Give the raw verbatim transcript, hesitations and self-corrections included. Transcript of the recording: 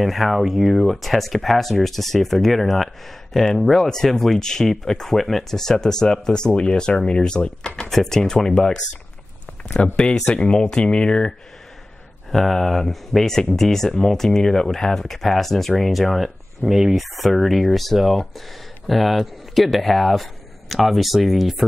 And how you test capacitors to see if they're good or not. And relatively cheap equipment to set this up. This little E S R meter is like fifteen, twenty bucks. A basic multimeter, um, basic decent multimeter that would have a capacitance range on it, maybe thirty or so. Uh, good to have. Obviously the first